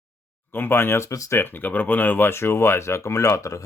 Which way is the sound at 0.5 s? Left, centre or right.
Left.